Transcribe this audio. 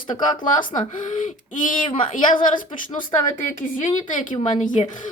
Така класна. І я зараз почну ставити якісь юніти, які в мене є.